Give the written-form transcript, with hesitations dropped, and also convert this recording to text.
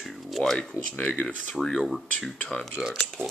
2. Y equals negative 3 over 2 times x plus